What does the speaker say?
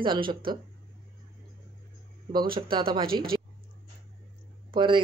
चालू शकतं. बघू शकता आता भाजी परत.